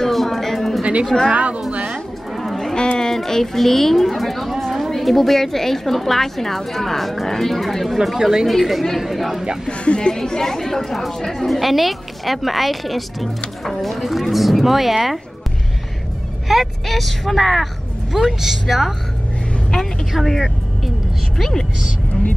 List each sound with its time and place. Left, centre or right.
0.0 s a sound: centre
1.3 s a sound: right
1.9 s music: centre
3.0 s speech: centre
8.5 s speech: centre
9.7 s speech: left; by 15.1 s centre
16.4 s speech: centre
18.1 s speech: centre
20.1 s speech: centre
21.4 s speech: centre